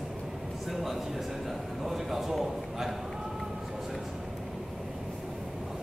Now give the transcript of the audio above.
伸腕肌的伸展，很多人就搞错，来，手伸直。